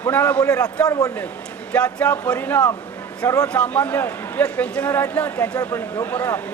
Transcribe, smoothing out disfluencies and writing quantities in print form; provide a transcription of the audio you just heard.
कुणाला बोलले, रस्त्यावर बोलले, त्याचा परिणाम सर्वसामान्य EPS pensioner आहेत ना, त्यांच्यावर परिणाम. जोपर्यंत.